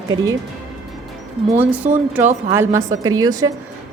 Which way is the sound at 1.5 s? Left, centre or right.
Centre.